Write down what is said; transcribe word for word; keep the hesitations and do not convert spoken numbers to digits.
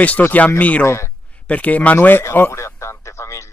Questo ti ammiro, perché Emanuele... Pure a tante famiglie.